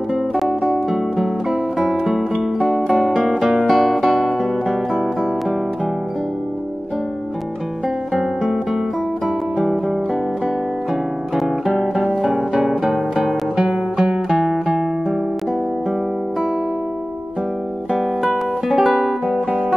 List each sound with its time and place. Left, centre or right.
0.7 s music: centre
3.6 s guitar: centre
4.6 s music: centre
11.3 s guitar: centre
11.9 s music: centre
18.7 s music: centre